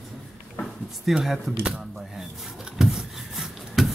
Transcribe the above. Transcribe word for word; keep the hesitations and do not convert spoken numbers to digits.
It still had to be done by hand.